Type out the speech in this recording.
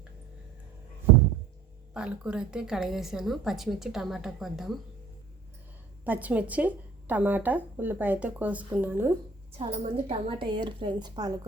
పాలకూర అయితే కడిగేసాను. పచ్చిమిర్చి టమాటా కొద్దాం. పచ్చిమిర్చి, టమాటా, ఉల్లిపాయ అయితే కోసుకున్నాను. చాలామంది టమాటా వేయరు ఫ్రెండ్స్ పాలకూర.